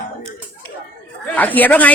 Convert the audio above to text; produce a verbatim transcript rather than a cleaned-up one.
อาเกียรติว่าไง